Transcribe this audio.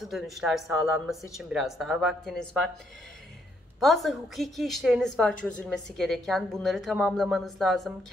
Dönüşler sağlanması için biraz daha vaktiniz var. Bazı hukuki işleriniz var çözülmesi gereken, bunları tamamlamanız lazım.